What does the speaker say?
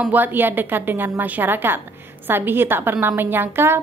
Membuat ia dekat dengan masyarakat. Sabihi tak pernah menyangka.